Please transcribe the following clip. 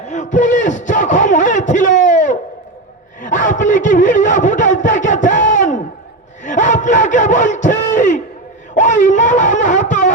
Police জখম হয়েছিল। আপনি কি ভিডিও ফুটেজ দেখেছেন? আপনাকে বলছি, ওই মালা মাহাতো।